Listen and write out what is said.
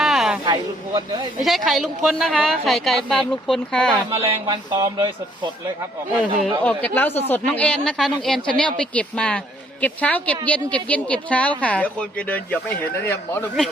ไข่ลุงพลเลย ไม่ใช่ไข่ลุงพลนะคะ ไข่ไก่ฟาร์มลุงพลค่ะ เพราะว่าแมลงวันตอมเลยสดๆเลยครับออก เออเหอออกจากเล้าสดๆน้องแอนนะคะ น้องแอนชาแนลไปเก็บมา เก็บเช้าเก็บเย็นเก็บเย็นเก็บเช้าค่ะ เดี๋ยวคนจะเดินเหยียบไม่เห็นนะเนี่ยหมอหนุ่ม